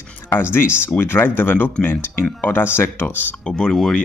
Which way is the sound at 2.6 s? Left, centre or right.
Left.